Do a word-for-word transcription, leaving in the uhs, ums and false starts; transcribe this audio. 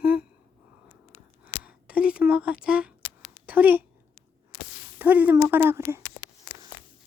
응. 토리도 먹어. 자, 토리. 토리도 먹어라 그래.